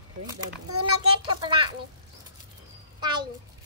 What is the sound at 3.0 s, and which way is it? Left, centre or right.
Speech, centre.